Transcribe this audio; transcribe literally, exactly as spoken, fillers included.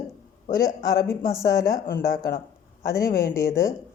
ഒരു അറബിക് മസാല ഉണ്ടാക്കണം. അതിന് വേണ്ടിയത്.